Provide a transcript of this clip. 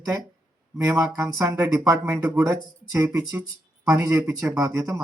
మేము ఆ concerned department కూడా చేయించి పని చేయించే బాధ్యత.